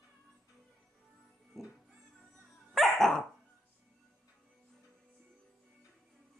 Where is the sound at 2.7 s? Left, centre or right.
Centre.